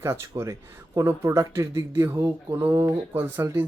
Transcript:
কাজ করে, কোনো প্রোডাক্টের দিক দিয়ে হোক, কোনো কনসালটেন্সি।